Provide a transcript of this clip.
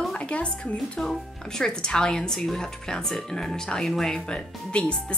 I guess, Camuto. I'm sure it's Italian, so you would have to pronounce it in an Italian way, but this